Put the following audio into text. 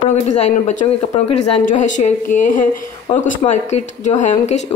कपड़ों के डिज़ाइन और बच्चों के कपड़ों के डिज़ाइन जो है शेयर किए हैं और कुछ मार्केट जो है उनके।